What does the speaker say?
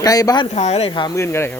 ไก่บ้านขาก็ได้ขามื่นก็ได้ครับ